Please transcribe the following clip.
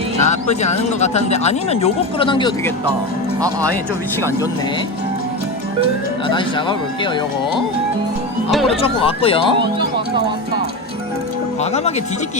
나쁘지 않은 것 같았는데 아니면 요거 끌어당겨도 되겠다. 아, 아니 좀 위치가 안 좋네. 자, 다시 잡아볼게요. 요거 앞으로 조금 왔고요. 좀 왔다 왔다. 과감하게 뒤집기.